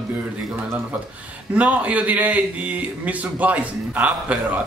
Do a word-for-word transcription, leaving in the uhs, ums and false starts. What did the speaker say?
Birdie, come l'hanno fatto. No, io direi di mister Bison. Ah, però.